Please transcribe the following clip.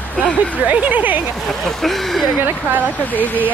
Oh, it's raining! You're gonna cry like a baby.